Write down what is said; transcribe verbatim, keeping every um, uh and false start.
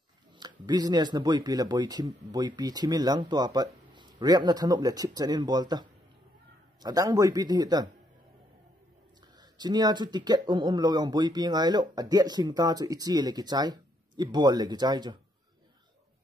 Business na boi pi la boi thim boi pi thimin lang to apat rep na thanop le thip chanin bol ta adang boi pi ti tan chinia chu ticket um um lo yong boi pi ngai lo a det hling ta chu ichi le ki chai i bol le ki chai chu.